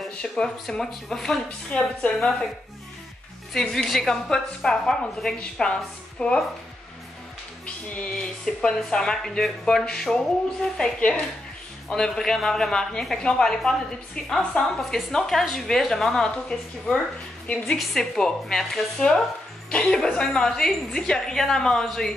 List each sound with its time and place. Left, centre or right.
0.2 s a woman's voice: centre
1.7 s a woman's voice: centre
3.5 s a woman's voice: centre
7.6 s music: centre
8.1 s a woman's voice: centre